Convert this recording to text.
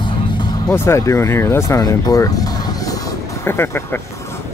What's that doing here? That's not an import.